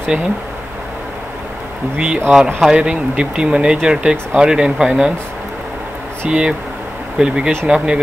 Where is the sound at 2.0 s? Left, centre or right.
Right.